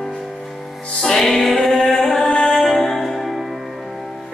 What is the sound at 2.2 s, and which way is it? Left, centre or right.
Music, centre.